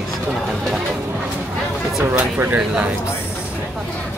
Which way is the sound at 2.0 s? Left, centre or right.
Right.